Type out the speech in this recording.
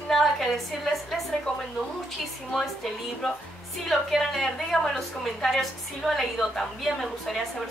Nada que decirles, les recomiendo muchísimo este libro. Si lo quieren leer, díganme en los comentarios si lo han leído también, me gustaría saber.